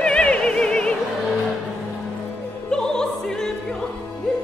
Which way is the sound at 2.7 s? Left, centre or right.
Centre.